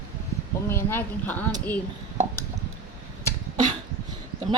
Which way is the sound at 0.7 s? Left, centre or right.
Centre.